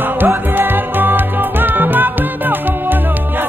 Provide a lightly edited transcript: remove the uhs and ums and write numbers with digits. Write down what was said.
Odhier go to ng'ama gwedho kawuono.